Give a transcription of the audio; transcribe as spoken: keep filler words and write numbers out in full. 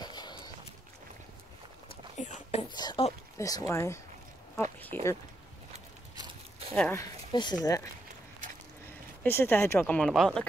Yeah, it's up this way. Up here. Yeah, this is it. This is the hedgehog I'm on about. Look.